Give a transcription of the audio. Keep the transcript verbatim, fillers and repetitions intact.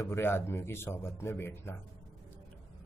बुरे आदमियों की सोहबत में बैठना।